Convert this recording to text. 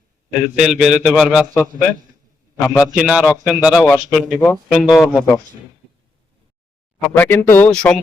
এই যে তেল বেরোতে পারবে আস্তে আস্তে। আমরা থিনার অক্সিজেন দ্বারা ওয়াশ করে নিব সুন্দর মতো। আমরা কিন্তু।